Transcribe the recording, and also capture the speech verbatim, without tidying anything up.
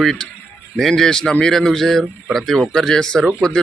It. నేను చేసిన మీరెందుకు చేయరు? ప్రతి ఒక్కరు చేస్తారు కొద్ది.